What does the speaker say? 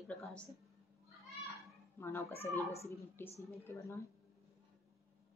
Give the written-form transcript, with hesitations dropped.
प्रकार से मानव का शरीर वैसे भी मिट्टी से ही मिलकर बना है।